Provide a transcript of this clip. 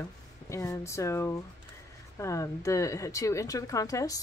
And so to enter the contest,